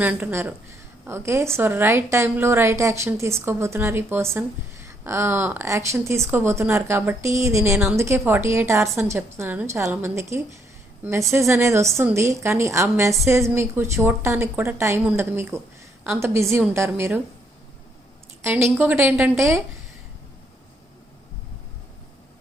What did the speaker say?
అంటున్నారు. Okay, so right టైంలో right action తీసుకోబోతున్నారు ఈ పర్సన్. యాక్షన్ తీసుకోబోతున్నారు కాబట్టి ఇది నేను అందుకే 48 అవర్స్ అని చెప్తున్నాను. చాలామందికి మెసేజ్ అనేది వస్తుంది, కానీ ఆ మెసేజ్ మీకు చూడటానికి కూడా టైం ఉండదు, మీకు అంత బిజీ ఉంటారు మీరు. అండ్ ఇంకొకటి ఏంటంటే,